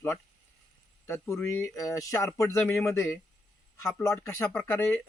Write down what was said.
Plot. तत्पूर्वी शारपट जमिनीमध्ये हा प्लॉट कशा प्रकारे